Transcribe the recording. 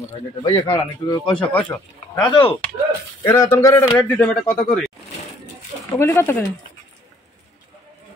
ভাইয়া খাড়ান একটু, কয়শো কয়শো রাজু, এরা এতন করে এটা রেট দিতাম, এটা কত করে? ওগুলি কত করে?